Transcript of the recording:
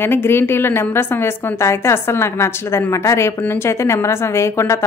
కానీ గ్రీన్ టీలో నిమ్మరసం వేసుకొని తాగితే అస్సలు నాకు నచ్చలేదు అనమాట. రేపు నుంచి అయితే నిమ్మరసం వేయకుండా.